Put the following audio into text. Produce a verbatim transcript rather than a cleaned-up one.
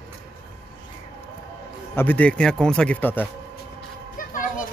अभी देखते हैं कौन सा गिफ्ट आता है।